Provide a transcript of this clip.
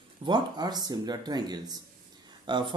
What are similar triangles?